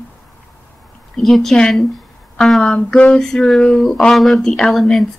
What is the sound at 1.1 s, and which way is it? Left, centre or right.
Speech, centre.